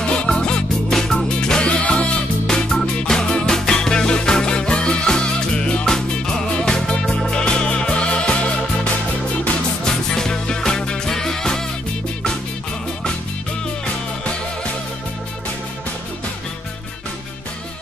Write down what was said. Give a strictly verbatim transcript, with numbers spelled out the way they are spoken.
(no speech)